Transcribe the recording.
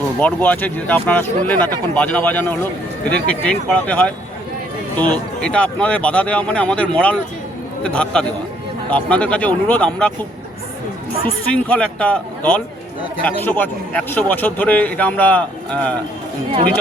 বর্গ আছে, যেটা আপনারা শুনলেন এতক্ষণ বাজনা বাজানো হলো, এদেরকে ট্রেন করাতে হয়। তো এটা আপনাদের বাধা দেওয়া মানে আমাদের মরালতে ধাক্কা দেওয়া। তো আপনাদের কাছে অনুরোধ, আমরা খুব সুশৃঙ্খল একটা দল, 100 বছর ধরে এটা আমরা পরিচালনা।